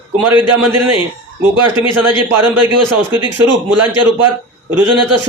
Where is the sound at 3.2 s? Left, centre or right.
Right.